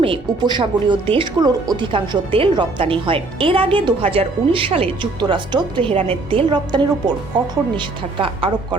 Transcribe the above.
উপসাগরীয় দেশগুলোর অধিকাংশ তেল রপ্তানি হয়। এর আগে 2019 সালে যুক্তরাষ্ট্র তেহরানের তেল রপ্তানির উপর কঠোর নিষেধাজ্ঞা আরোপ করে।